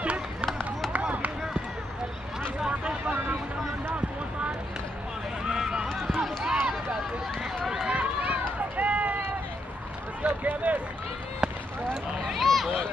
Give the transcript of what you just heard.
Let's go, Camus.